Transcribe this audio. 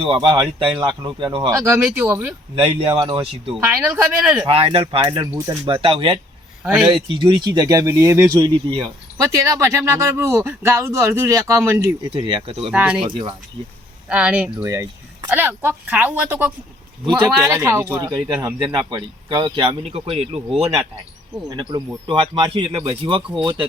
બાબા 3.5 લાખ રૂપિયાનો હ. આ ગમે તે વાપર્યું. લઈ લેવાનો હ સીધો. ફાઇનલ ખબર ને? ફાઇનલ ફાઇનલ, હું તને બતાવું હેડ. અને એ તિજોરી ચી જગ્યા મેલી એ મેં જોઈ લીધી હ. પણ તેના પઠેમ ના કરે, પેલું ગાડું દોડતું રેકવા માંડ્યું. એ તો રેક તો અમે તો તાણી. પગે વાગીએ. તાણી. લોહી આવી ગયું. અરે કોક ખાવું હોય તો કોક મારે હું તો પેલા નેની ચોરી ખાવું પડે. કરી તને સમજણ ના પડી કે ક્યામીની કોઈ એટલું હો ના થાય. અને પેલો મોટો હાથ મારશું ને એટલે બધી વખત હો.